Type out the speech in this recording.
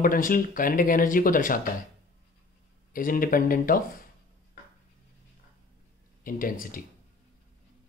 Potential kinetic energy को दर्शाता है, is independent of intensity.